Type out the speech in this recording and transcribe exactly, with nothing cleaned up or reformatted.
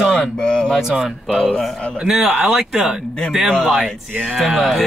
On. Both. Lights on. Both. I, I like No, no, I like the dim, dim lights. lights. Yeah. Dim lights.